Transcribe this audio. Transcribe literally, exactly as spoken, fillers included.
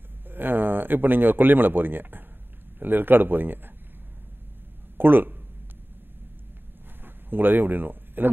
இப்போ நீங்கள் கொல்லிமலை போகிறீங்க, இல்லை ஏற்காடு போகிறீங்க, குளிர் உங்களை அறியும் அப்படின்னு இல்லை.